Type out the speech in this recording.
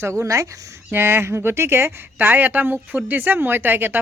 নাই। গতিকে তাই এটা মোক ফুট দিছে, মই তাইক এটা।